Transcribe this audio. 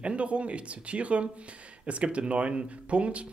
Änderung. Ich zitiere: Es gibt den neuen Punkt.